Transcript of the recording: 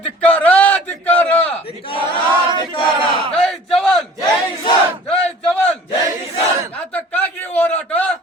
ಧಿಕ್ಕಾರ, ಧಿಕ್ಕಾರ! ಜೈ ಜವಾನ್, ಜೈ ಜವಾನ್! ಯಾತಕ್ಕಾಗಿ ಹೋರಾಟ?